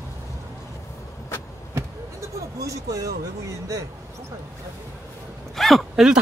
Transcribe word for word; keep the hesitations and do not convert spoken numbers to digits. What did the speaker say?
핸드폰을 보여줄 거예요. 외국인인데. 애들 다.